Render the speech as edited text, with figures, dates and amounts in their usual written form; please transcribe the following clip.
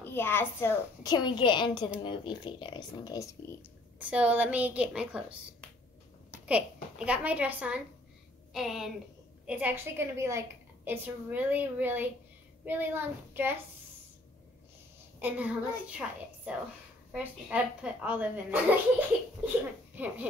Yeah, so can we get into the movie theaters in case we... So let me get my clothes. Okay, I got my dress on, and it's actually going to be like, it's a really, really, really long dress. And now let's try it. So first we got to put Olive in there.